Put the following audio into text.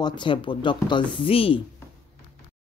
Portable, Dr. Z.